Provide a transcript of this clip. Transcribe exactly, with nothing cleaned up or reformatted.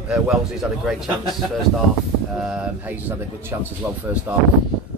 Uh, Wellesley's had a great chance first half. Um, Hayes has had a good chance as well first half.